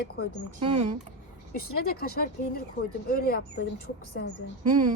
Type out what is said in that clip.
Koydum içine. Üstüne de kaşar peynir koydum. Öyle yaptım. Çok güzeldi.